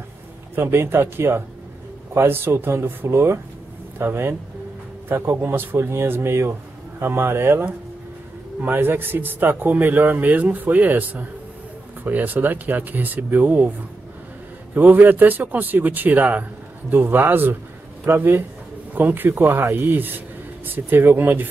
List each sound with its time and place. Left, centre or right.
0.6 s speech: right